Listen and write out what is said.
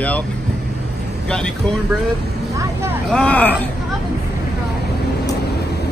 Out. Got any cornbread? Not yet. Ah!